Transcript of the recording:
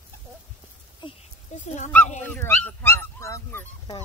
This is not the leader of the pack right here.